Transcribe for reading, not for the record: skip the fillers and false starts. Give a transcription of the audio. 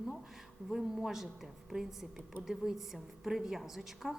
Ви можете, в принципі, подивитися в прив'язочках.